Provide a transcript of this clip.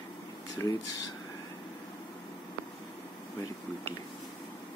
It reaches very quickly.